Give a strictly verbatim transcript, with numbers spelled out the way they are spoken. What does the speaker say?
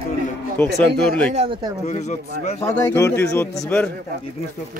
To'qson to'rtlik. To'rt yuz o'ttiz bir. To'rt yuz o'ttiz bir. Yetmish to'qqiz.